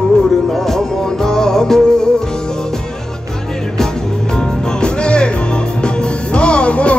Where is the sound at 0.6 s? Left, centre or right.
Centre.